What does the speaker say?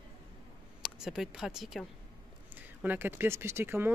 Ça peut être pratique, hein. On a 4 pièces plus télécommande.